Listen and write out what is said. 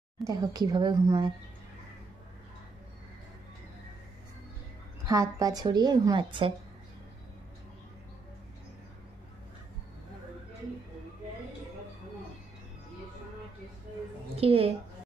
দেখো কিভাবে ঘুমায়, হাত পা ছড়িয়ে ঘুমাচ্ছে। কিরে?